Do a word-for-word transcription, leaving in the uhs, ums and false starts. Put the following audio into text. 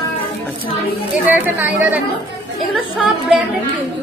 এটা একটা নাইরা দেখো, এগুলো সব ব্র্যান্ডেড কিন্তু।